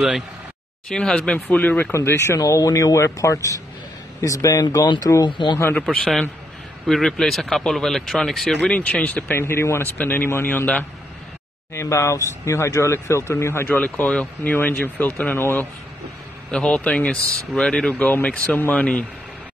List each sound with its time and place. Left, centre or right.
0.8 s a man's voice: centre
1.5 s speech: left
2.0 s speech: left
5.9 s speech: centre
8.5 s speech: centre
9.3 s speech: left
9.9 s speech: left
11.7 s speech: left
13.7 s a man's voice: left
14.5 s speech: left
16.4 s a man's voice: centre
17.9 s speech: left